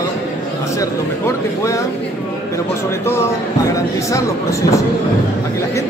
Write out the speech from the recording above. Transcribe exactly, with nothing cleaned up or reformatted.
A hacer lo mejor que puedan, pero por sobre todo a garantizar los procesos, a que la gente